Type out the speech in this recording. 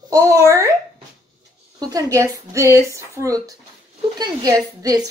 Or who can guess this fruit? Who can guess this